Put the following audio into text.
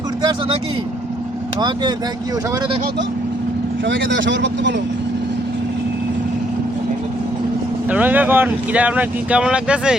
ঘুরতে আসছো নাকি? ওকে, thank you. সবাই দেখাও তো, সবাইকে দেখাও, সবার বক্তব্য বলো। আপনাকে কোন কিরা, আপনার কি কেমন লাগতেছে?